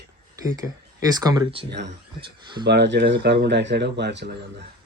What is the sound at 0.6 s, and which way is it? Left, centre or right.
Speech, centre.